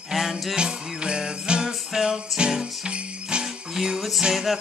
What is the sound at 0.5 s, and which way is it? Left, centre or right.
Music, right.